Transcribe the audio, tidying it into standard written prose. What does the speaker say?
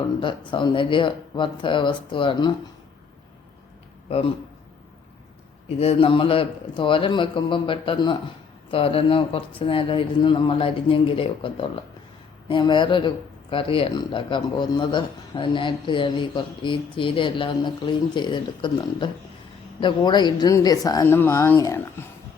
ഉണ്ട്. സൗന്ദര്യവർദ്ധക വസ്തുവാണ്. അപ്പം ഇത് നമ്മൾ തോരൻ വെക്കുമ്പം പെട്ടെന്ന് തോരന് കുറച്ച് നേരം ഇരുന്ന് നമ്മൾ അരിഞ്ഞെങ്കിലേ ഒക്കത്തുള്ളൂ. ഞാൻ വേറൊരു കറിയാണ് ഉണ്ടാക്കാൻ പോകുന്നത്. അതിനായിട്ട് ഞാൻ ഈ ചീരയെല്ലാം ഒന്ന് ക്ലീൻ ചെയ്തെടുക്കുന്നുണ്ട്. ഇതിന്റെ കൂടെ ഇടേണ്ട സാധനം മാങ്ങയാണ്.